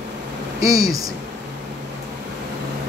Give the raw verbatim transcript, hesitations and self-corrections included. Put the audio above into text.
Easy.